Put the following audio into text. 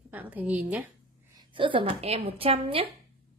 Các bạn có thể nhìn nhé. Sữa rửa mặt E100 nhé.